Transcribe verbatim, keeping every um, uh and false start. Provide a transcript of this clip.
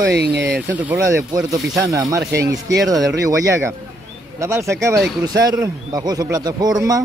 En el centro poblado de Puerto Pizana, margen izquierda del río Huallaga. La balsa acaba de cruzar, bajó su plataforma.